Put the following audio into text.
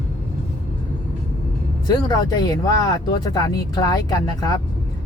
ซึ่งเราจะเห็นว่าตัวสถานีคล้ายกันนะครับ